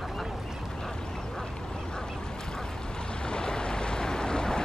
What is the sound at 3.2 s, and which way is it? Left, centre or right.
Boat, left.